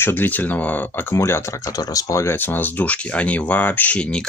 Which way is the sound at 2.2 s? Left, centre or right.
Left.